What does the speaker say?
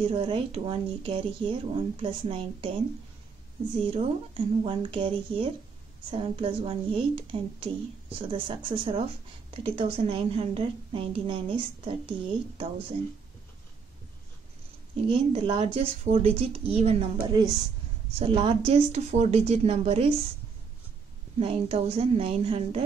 0 right, 1 you carry here, 1 plus 9 10, 0 and 1 carry here, 7 plus 1 8 and 3. So the successor of 30,999 is 38,000. Again, the largest 4-digit even number is, so largest 4-digit number is 9,900.